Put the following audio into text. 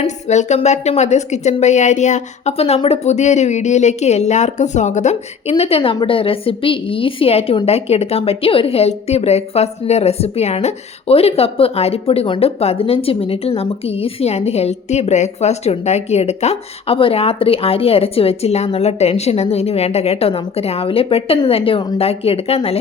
Friends, welcome back to Mother's Kitchen by Arya. അപ്പോൾ നമ്മുടെ പുതിയൊരു വീഡിയോയിലേക്ക് എല്ലാവർക്കും സ്വാഗതം. ഇന്നത്തെ നമ്മുടെ റെസിപ്പി ഈസി ആയിട്ട് ഉണ്ടാക്കിയെടുക്കാൻ പറ്റിയ ഒരു ഹെൽത്തി ബ്രേക്ക്ഫാസ്റ്റിന്റെ റെസിപ്പിയാണ്. ഒരു കപ്പ് അരിപ്പൊടി കൊണ്ട് 15 മിനിറ്റിൽ നമുക്ക് easy and healthy breakfast ഉണ്ടാക്കിയെടുക്കാം. അപ്പോൾ രാത്രി അരി അരച്ച് വെച്ചില്ല എന്നുള്ള ടെൻഷനൊന്നും ഇനി വേണ്ട കേട്ടോ. നമുക്ക് രാവിലെ പെട്ടെന്ന് തന്നെ ഉണ്ടാക്കിയെടുക്കാം. നല്ല